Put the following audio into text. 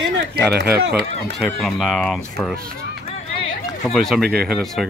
Got a hit, but I'm taping him now on first. Hopefully somebody get hit so.